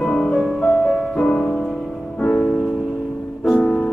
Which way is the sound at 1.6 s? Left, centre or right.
Centre.